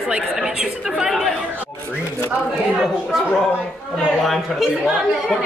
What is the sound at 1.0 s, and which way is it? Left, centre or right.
Speech, centre.